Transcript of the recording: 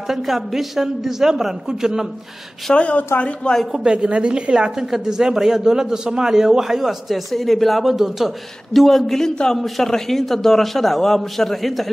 Ka bishan Decemberan ku jirno. Shalay oo taariikhdu ay ku beegneeday 26-ka December ayaa dowladda Soomaaliya waxay u asteysay inay bilaabo doonto diiwaangelinta musharaxiinta doorashada, waa musharaxiinta.